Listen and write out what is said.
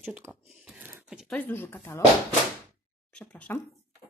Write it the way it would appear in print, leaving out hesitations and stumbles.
Ciutko. Słuchajcie, to jest duży katalog. Przepraszam.